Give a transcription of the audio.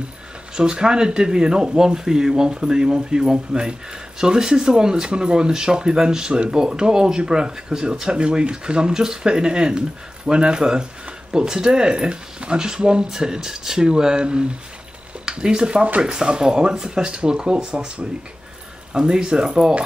So I was kind of divvying up, one for you, one for me, one for you, one for me. So this is the one that's going to go in the shop eventually, but don't hold your breath because it'll take me weeks because I'm just fitting it in whenever. But today, I just wanted to, these are fabrics that I bought. I went to the Festival of Quilts last week, and these are, I bought.